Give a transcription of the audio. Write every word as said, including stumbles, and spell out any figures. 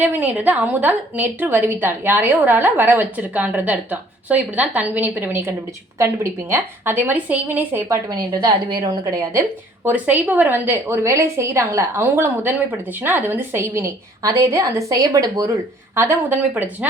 பிறவினைன்றது அமுதால் நேற்று வருவித்தாள், யாரையோ ஒரு ஆளை வர வச்சிருக்கான்றது அர்த்தம். ஸோ இப்படி தான் தன்வினை பிறவினை கண்டுபிடிச்சி கண்டுபிடிப்பீங்க. அதே மாதிரி செய்வினை செயற்பாட்டு வினைன்றது அது வேற ஒன்றும் கிடையாது. ஒரு செய்பவர் வந்து ஒரு வேலை செய்கிறாங்களா, அவங்கள முதன்மைப்படுத்துச்சுன்னா அது வந்து செய்வினை. அதே இது அந்த செய்யப்படு பொருள் அதை முதன்மைப்படுத்துச்சுன்னா.